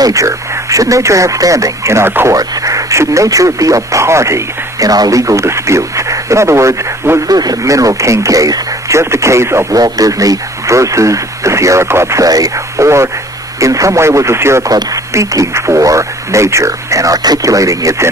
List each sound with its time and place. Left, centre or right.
0.0 s speech: right
2.3 s speech: right
7.2 s speech: right
9.7 s speech: right